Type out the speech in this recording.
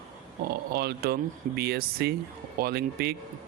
Walton, BSc, Olympic.